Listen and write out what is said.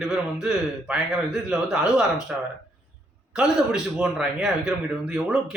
பேரும் வந்து பயங்கர இது. இதில் வந்து அழுவ ஆரம்பிச்சிட்டா வேறு. கழுத்தை பிடிச்சி போன்றாங்க விக்ரம் கிட்ட வந்து. எவ்வளோ.